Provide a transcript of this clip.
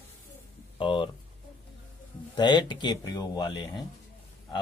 और दैट के प्रयोग वाले हैं।